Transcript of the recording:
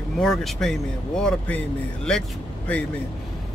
Mortgage payment, water payment, electric payment.